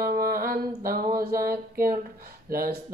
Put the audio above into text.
أنت مذكر لست.